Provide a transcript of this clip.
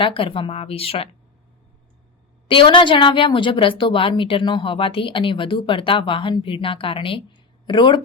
કરવામાં આવી છે. તેઓના જણાવ્યા મુજબ, રસ્તો 12 મીટરનો હોવાથી અને વધુ પડતા વાહન ભીડના કારણે રોડ